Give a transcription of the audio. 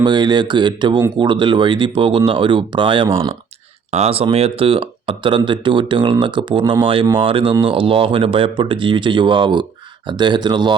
ലേക്ക് ഏറ്റവും കൂടുതൽ വഴുതിപ്പോകുന്ന ഒരു പ്രായമാണ്. ആ സമയത്ത് അത്തരം തെറ്റുകുറ്റങ്ങളിൽ നിന്നൊക്കെ പൂർണ്ണമായും മാറി നിന്ന് അള്ളാഹുവിനെ ഭയപ്പെട്ട് ജീവിച്ച യുവാവ്, അദ്ദേഹത്തിന്.